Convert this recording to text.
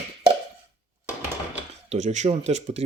Тож, якщо вам теж потрібно.